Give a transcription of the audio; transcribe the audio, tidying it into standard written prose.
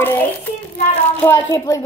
It is. 18's not on. Oh, I can't believe.